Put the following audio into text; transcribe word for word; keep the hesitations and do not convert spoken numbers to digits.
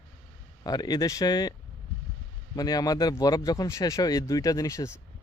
আর এদেশে মানে আমাদের বরফ যখন শেষ হয়, এই দুইটা জিনিস।